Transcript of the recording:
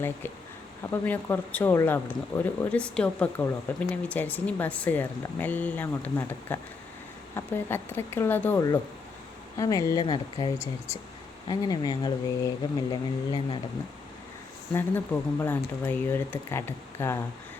അപ്പോൾ പിന്നെ കുറച്ചേ ഉള്ളൂ അവിടുന്ന്, ഒരു സ്റ്റോപ്പൊക്കെ ഉള്ളൂ. അപ്പോൾ പിന്നെ വിചാരിച്ച് ഇനി ബസ് കയറണ്ട, മെല്ലെ അങ്ങോട്ട് നടക്കുക. അപ്പോൾ അത്രയ്ക്കുള്ളതേ ഉള്ളൂ, ആ മെല്ലെ നടക്കാൻ വിചാരിച്ച്. അങ്ങനെ ഞങ്ങൾ വേഗം മെല്ലെ മെല്ലെ നടന്ന് നടന്ന് പോകുമ്പോഴാണ് കേട്ടോ വഴിയോരത്ത് കടക്ക.